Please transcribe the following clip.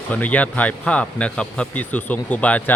ขออนุญาตถ่ายภาพนะครับ พระภิกษุสงฆ์ครูบาอาจารย์